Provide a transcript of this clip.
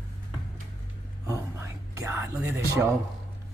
Oh my God, look at this, y'all.